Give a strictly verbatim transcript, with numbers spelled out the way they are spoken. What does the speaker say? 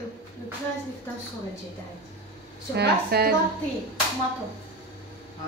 Праздникdən sonra gedərik. Всё, раз, Hə, sən- два, три. Мотор.